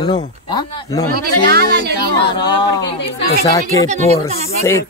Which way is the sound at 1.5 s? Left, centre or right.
Right.